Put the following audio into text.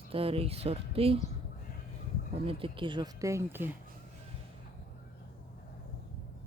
Старі сорти. Вони такі жовтенькі.